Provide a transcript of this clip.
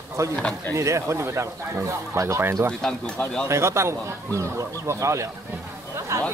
เขาอยู่นี่เด้ คนอยู่ไปตั้ง ไปก็ไปตัว ตั้งถูกเขาเดี๋ยว ให้เขาตั้ง พวกเขาแล้ว